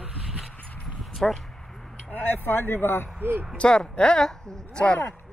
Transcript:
Tshwara. Tshwara. Tshwara.